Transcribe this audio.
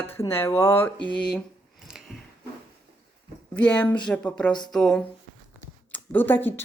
Natchnęło i wiem, że po prostu był taki